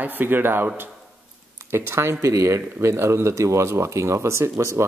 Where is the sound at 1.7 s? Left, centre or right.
Right.